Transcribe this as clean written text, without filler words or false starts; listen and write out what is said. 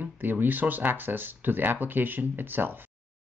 the resource access to the application itself.